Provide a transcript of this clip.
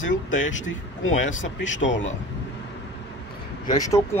O teste com essa pistola. Já estou com